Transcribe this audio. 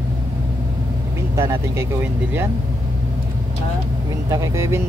Ibinta natin kay Kuya Wendell yan. Ha? Ibinta kay Kuya.